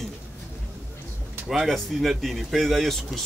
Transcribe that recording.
Kubanga sirina ddiini, mpeereza Yesu Kristo.